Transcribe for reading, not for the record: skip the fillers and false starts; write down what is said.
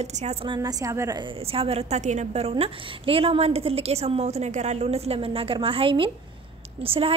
ሲያጽናና ሲያበረታት የነበረውና ሌላም አንድ ትልቅ የሰማሁት ነገር አለ። እውነት ለመናገር ሀይሚን ስለ